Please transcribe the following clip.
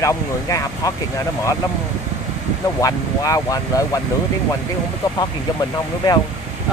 Đông người cái parking là nó mệt lắm, nó hoành qua hoành lại, hoành nửa tiếng hoành tiếng không biết có parking cho mình không nữa, phải không?